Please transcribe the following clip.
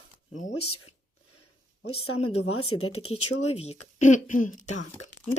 Ну ось саме до вас іде такий чоловік. Так.